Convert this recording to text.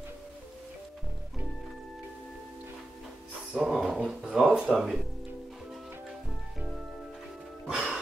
So, und rauf damit.